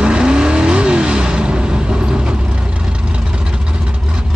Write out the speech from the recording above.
(no speech)